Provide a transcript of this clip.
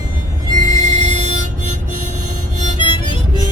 (no speech)